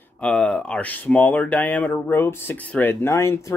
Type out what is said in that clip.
Our smaller diameter ropes, 6 thread, 9 thread.